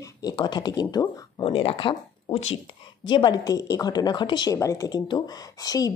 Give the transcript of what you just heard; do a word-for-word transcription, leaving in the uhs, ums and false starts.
এ কথাটি কিন্তু মনে রাখা উচিত। যে বাড়িতে এ ঘটনা ঘটে সে বাড়িতে কিন্তু শ্রী।